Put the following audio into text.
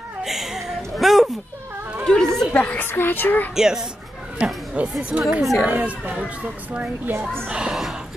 Move! Dude, is this a back scratcher? Yes. Oh. Is this what Kanaya's bulge looks like? Yes.